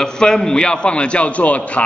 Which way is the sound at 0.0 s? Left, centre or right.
Centre.